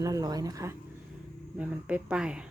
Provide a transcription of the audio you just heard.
ละ100นะคะ เนี่ยมันป้ายๆ